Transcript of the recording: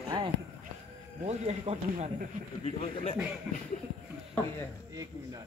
बोल दिया एक और। एक मिनट।